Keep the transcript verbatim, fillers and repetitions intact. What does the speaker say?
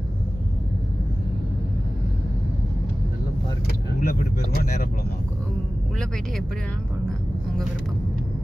இதெல்லாம் பார்க்கு. உள்ளே போயிட்டு போயிருவோம், நேராக போகலாமா? உள்ளே போயிட்டு எப்படி வேணாலும் போங்க, உங்கள் விருப்பம்.